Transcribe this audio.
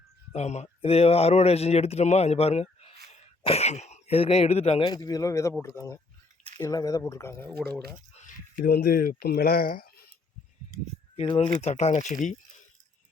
ஆமாம், இது அறுவடை செஞ்சு எடுத்துட்டோமா. இங்கே பாருங்கள், எதுக்காக எடுத்துட்டாங்க. இது இதெல்லாம் விதை போட்டிருக்காங்க. இதெல்லாம் விதை போட்டிருக்காங்க கூட கூட. இது வந்து இப்போ மிளகா, இது வந்து தட்டாங்க செடி.